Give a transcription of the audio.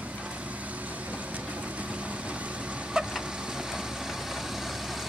(no speech)